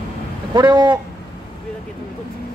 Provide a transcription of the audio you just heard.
これを上だけ取ると。